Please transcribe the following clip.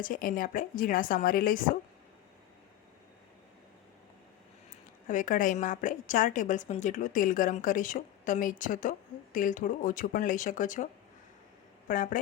છે એને આપણે ઝીણા સમારી લઈશું. હવે કઢાઈમાં આપણે 4 ટેબલ સ્પૂન જેટલું તેલ ગરમ કરીશું. તમે ઈચ્છો તો તેલ થોડું ઓછું પણ લઈ શકો છો, પણ આપણે